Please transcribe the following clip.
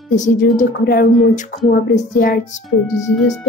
Decidiu decorar o monte com obras de arte produzidas.